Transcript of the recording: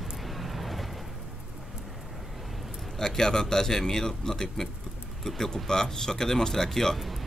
Aqui a vantagem é minha, não tem que me preocupar. Só quero demonstrar aqui, ó.